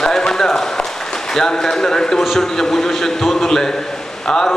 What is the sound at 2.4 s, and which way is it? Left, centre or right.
A man's voice, centre.